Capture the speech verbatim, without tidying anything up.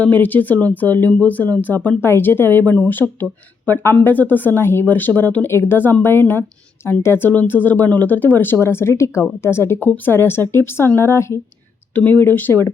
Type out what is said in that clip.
मिरचीचं लोणचं, लिंबूचं लोणचं आपण पाहिजे त्यावेळी बनवू शकतो, पण आंब्याचं तसं नाही. वर्षभरातून एकदाच आंबा येणार आणि त्याचं लोणचं जर बनवलं तर ते वर्षभरासाठी टिकावं. त्यासाठी खूप सारे अशा टिप्स सांगणार आहे. तुम्ही व्हिडिओ शेवट.